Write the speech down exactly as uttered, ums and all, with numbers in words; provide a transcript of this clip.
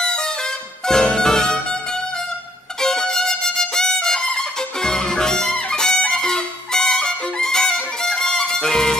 (no speech)